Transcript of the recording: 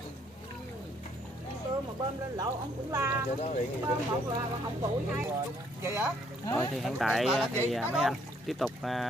Mà bơm lên lộ ông cũng la, bơm một là không bụi hai. Vậy hả? Rồi thì hiện tại thì mấy anh tiếp tục.